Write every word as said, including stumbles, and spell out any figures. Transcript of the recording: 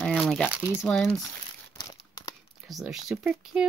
I only got these ones because they're super cute.